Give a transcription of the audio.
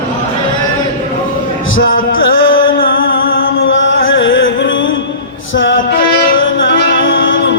Satnam Waheguru, Satnam.